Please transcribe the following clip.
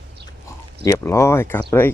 เรียบร้อยกัดไป